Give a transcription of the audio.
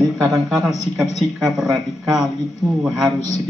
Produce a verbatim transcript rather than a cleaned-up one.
Kadang-kadang sikap-sikap radikal itu harus.